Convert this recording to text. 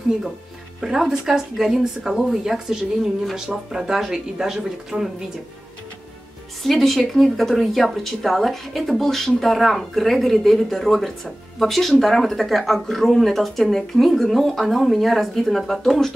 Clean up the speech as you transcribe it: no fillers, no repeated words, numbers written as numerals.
Книгам. Правда, сказки Галины Соколовой я, к сожалению, не нашла в продаже и даже в электронном виде. Следующая книга, которую я прочитала, это был «Шантарам» Грегори Дэвида Робертса. Вообще «Шантарам» — это такая огромная толстенная книга, но она у меня разбита на два тома,